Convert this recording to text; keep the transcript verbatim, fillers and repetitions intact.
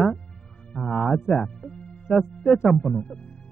ఆశ చస్తే చంపను.